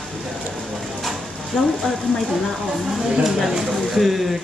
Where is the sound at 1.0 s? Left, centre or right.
Centre.